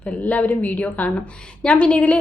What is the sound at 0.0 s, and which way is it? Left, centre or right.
A woman's voice, left.